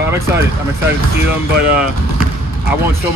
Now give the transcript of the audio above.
I'm excited. I'm excited to see them, but I won't show.